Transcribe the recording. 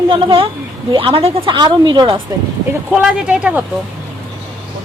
জানো ভাইয়া? দুই। আমাদের কাছে আরো মিরর আছে। এটা খোলা যেটা, এটা কত?